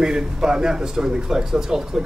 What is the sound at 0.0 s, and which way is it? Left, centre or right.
Speech, centre.